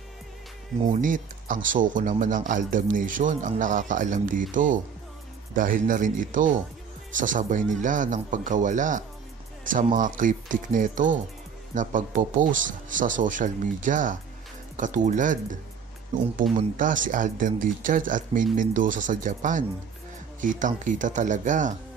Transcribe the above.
Ngunit ang soko naman ng AlDub Nation ang nakakaalam dito dahil na rin ito sa sabay nila ng pagkawala sa mga cryptic neto na pagpo-post sa social media. Katulad noong pumunta si Alden Richards at Maine Mendoza sa Japan, kitang-kita talaga.